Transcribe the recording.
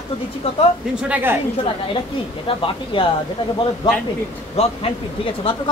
তো দিচ্ছি কত? 300 টাকা। 300 টাকা। এটা কি? এটা বাটি, যেটাকে বলে block print, block hand print, ঠিক আছে? মাত্র।